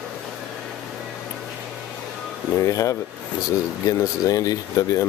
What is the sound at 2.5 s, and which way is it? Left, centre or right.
Speech, left.